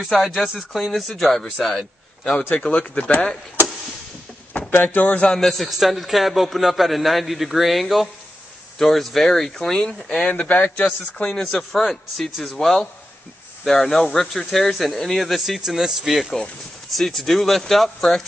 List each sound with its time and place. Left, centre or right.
0.1 s a man's voice: centre
2.7 s speech: left
4.6 s speech: left
5.3 s a man's voice: centre
10.2 s speech: left
11.2 s a man's voice: centre